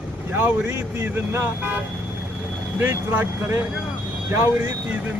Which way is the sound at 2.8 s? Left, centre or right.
Right.